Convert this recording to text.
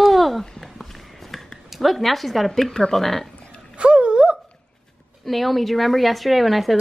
Look, now she's got a big purple mat. Naomi, do you remember yesterday when I said